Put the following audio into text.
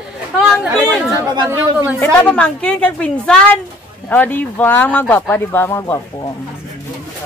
Pamangkin. Ito pamangkin kag pinsan. O, di ba? Mga gwapa, di ba? Mga gwapo.